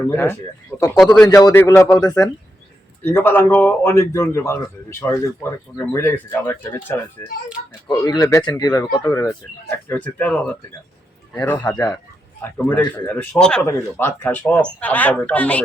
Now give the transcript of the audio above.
হ্যাঁ? তো কতদিন যাবত এগুলো পালতেছেন? ইঙ্গা পালাঙ্গ অনেক ধরনের ভালো আছে, শহরের পরে পরে মরে গেছে, আবার একটা বেচা আছে। এগুলো বেচেন কিভাবে, কত করে বেচেন? একটা হচ্ছে 13,000 টাকা। 13,000। একটা মরে গেছে, আরে সব কথা কইলো, ভাত খায় সব, আব্বা আম্মা।